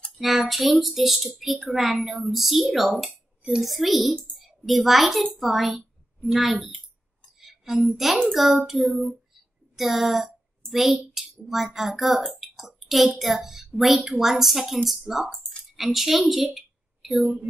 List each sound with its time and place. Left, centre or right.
0.2 s a woman's voice: centre
15.4 s a sound: centre
17.2 s a woman's voice: right